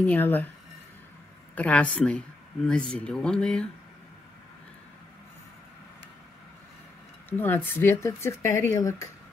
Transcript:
Меняла красные на зеленые. Ну, а цвет этих тарелок.